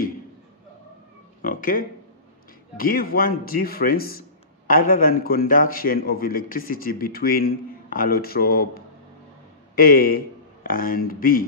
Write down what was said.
Okay? Give one difference other than conduction of electricity between allotrope A and B.